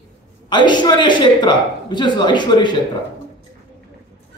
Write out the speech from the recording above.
Aishwarya Kshetra, which is Aishwarya Kshetra.